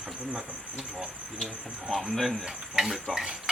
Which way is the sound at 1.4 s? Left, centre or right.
Centre.